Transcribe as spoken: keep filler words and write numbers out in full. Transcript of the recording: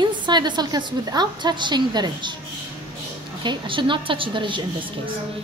Inside the sulcus without touching the ridge. Okay, I should not touch the ridge in this case.